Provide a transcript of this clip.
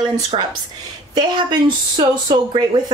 Scrubzz. They have been so, so great with